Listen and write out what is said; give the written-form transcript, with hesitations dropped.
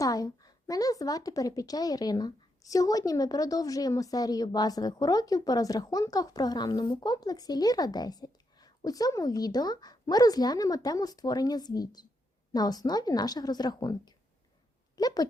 Вітаю! Мене звати Перепіча Ірина. Сьогодні ми продовжуємо серію базових уроків по розрахунках в програмному комплексі Ліра 10. У цьому відео ми розглянемо тему створення звітів на основі наших розрахунків. Для